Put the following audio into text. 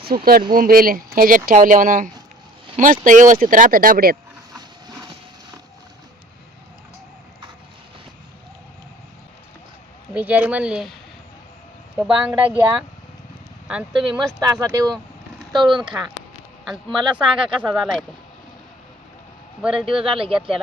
सुकट बोंबील ह्याच्यात ठेवल्यावर ना मस्त व्यवस्थित राहतं डाबड्यात. बिचारी म्हणली तो बांगडा घ्या आणि तुम्ही मस्त असा ते तळून खा आणि मला सांगा कसा झालाय ते. बरेच दिवस झाले घेतलेला.